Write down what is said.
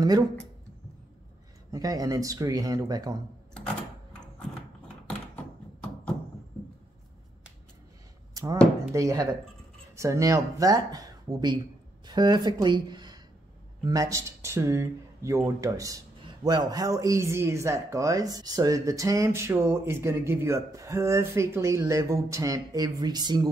The middle. Okay, and then screw your handle back on. All right, and there you have it. So now that will be perfectly matched to your dose. Well, how easy is that, guys? So the TempSure is going to give you a perfectly level temp every single